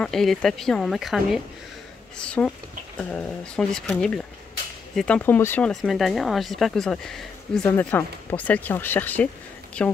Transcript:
Et les tapis en macramé sont disponibles. Ils étaient en promotion la semaine dernière, hein. J'espère que vous en avez, enfin, pour celles qui ont recherché, qui ont